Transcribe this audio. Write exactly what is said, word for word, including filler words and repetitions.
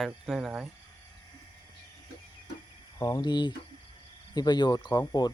หลายๆ ของดี มีประโยชน์ของโปรด